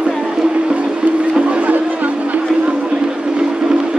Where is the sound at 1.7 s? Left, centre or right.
Right.